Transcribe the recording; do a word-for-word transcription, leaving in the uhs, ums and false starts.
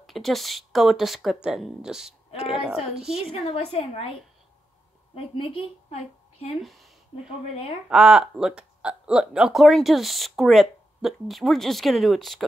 Just go with the script and just. All right, so he's gonna voice him, right? Like Mickey? Like him? Like over there? Uh, look, uh, look. According to the script, we're just gonna do it script.